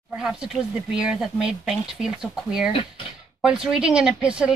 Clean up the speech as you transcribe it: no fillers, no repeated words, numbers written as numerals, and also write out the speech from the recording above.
Perhaps it was the beer that made Bengt feel so queer. Whilst reading an epistle,